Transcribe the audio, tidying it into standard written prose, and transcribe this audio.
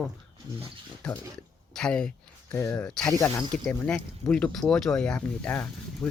더 잘 그 자리가 남기 때문에 물도 부어줘야 합니다.